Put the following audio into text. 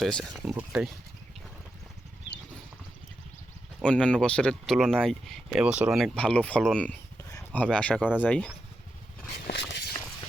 হয়েছে ভুট্টাই। অন্যান্য বছরের তুলনায় এবছর অনেক ভালো ফলন হবে আশা করা যায়।